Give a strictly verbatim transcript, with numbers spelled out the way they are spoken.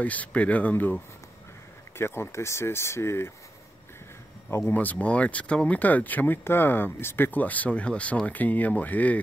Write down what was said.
Esperando que acontecesse algumas mortes, que tava muita, tinha muita especulação em relação a quem ia morrer.